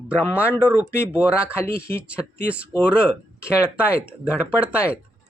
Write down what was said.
ब्रह्मांडरूपी बोराखाली ही 36 पोरं खेळतायत, धडपडतायत.